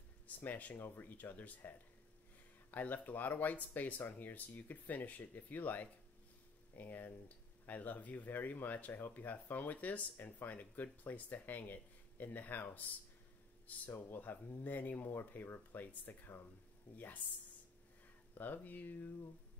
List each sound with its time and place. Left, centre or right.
0.4 s speech: left
13.9 s speech: left
18.4 s speech: left